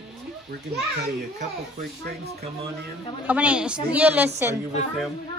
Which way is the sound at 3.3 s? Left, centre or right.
Centre.